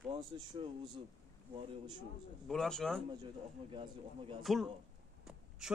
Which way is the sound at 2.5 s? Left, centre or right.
Centre.